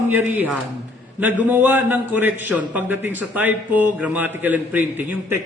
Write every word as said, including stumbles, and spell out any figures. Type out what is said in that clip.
Kapangyarihan na gumawa ng correction pagdating sa typo, grammatical and printing, yung.